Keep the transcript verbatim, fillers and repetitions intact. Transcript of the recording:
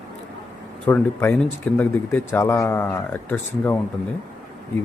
చూడండి, పైనుంచి కిందకి దిగితే చాలా అట్రాక్షన్గా ఉంటుంది. ఈ.